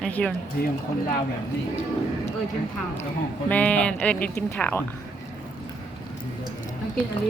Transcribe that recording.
ไอ้คิว เรียงคนลาวแบบนี้ เออกินข้าว แล้วห้องคน แม่นเอิ้นกันกินข้าวอะ มันกินอะไร